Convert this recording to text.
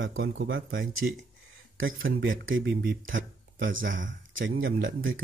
Bà con cô bác và anh chị cách phân biệt cây bìm bịp thật và giả, tránh nhầm lẫn với cây.